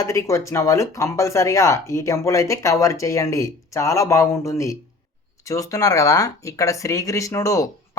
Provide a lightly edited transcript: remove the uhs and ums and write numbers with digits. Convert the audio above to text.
వచ్చిన వాళ్ళు కంపల్సరీగా ఈ టెంపుల్ అయితే కవర్ చేయండి, చాలా బాగుంటుంది. చూస్తున్నారు కదా, ఇక్కడ శ్రీకృష్ణుడు.